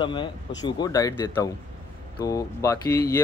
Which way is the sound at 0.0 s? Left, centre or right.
Centre.